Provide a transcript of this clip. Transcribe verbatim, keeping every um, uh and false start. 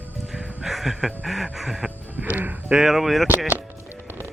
예, 여러분 이렇게.